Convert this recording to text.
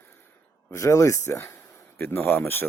Вже листя під ногами.